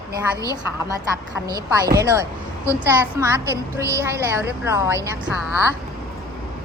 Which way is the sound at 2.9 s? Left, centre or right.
Centre.